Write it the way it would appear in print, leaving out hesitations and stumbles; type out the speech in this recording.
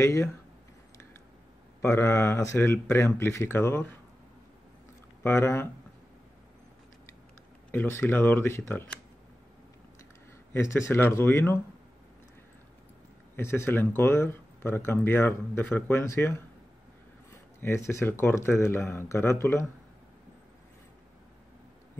Ella para hacer el preamplificador para el oscilador digital. Este es el Arduino, este es el encoder para cambiar de frecuencia, este es el corte de la carátula.